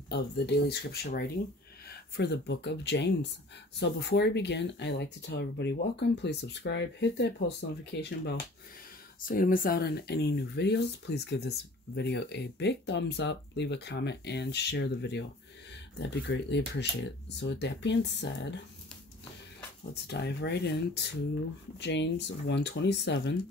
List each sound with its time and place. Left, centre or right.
0.1 s speech: left
9.3 s speech: left
20.1 s speech: left